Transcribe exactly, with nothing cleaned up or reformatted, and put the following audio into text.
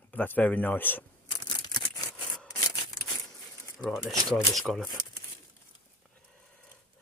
But that's very nice. Right, let's try the scallop.